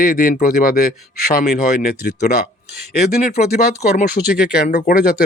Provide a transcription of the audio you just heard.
এদিন প্রতিবাদে সামিল হয় নেতৃত্বরা। এদিনের প্রতিবাদ কর্মসূচিকে কেন্দ্র করে যাতে